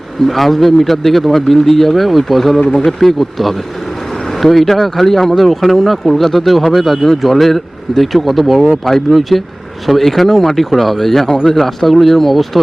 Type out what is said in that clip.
আসবে মিটার দেখে তোমার বিল দিয়ে যাবে, ওই পয়সাটা তোমাকে পে করতে হবে। তো এটা খালি আমাদের ওখানেও না, কলকাতাতেও হবে। তার জন্য জলের দেখছো কত বড় বড় পাইপ রয়েছে সব, এখানেও মাটি খোঁড়া হবে। যে আমাদের রাস্তাগুলো যেরকম অবস্থা।